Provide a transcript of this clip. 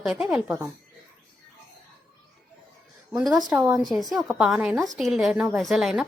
అయితే వెళ్ళిపోదాం. ముందుగా స్టవ్ ఆన్ చేసి ఒక పాన్ అయినా స్టీల్ అయినా వెజల్ అయినా.